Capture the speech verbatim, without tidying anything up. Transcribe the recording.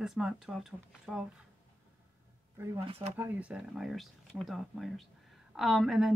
This month, twelve, twelve, twelve thirty-one. So I'll probably use that at Meijer's. Well, duh, Meijer's. Um, and then.